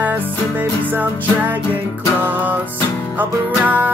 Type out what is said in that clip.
and maybe some dragon claws. I'll.